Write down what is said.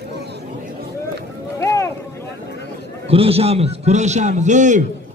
Kurashamiz, kurashamiz, ey.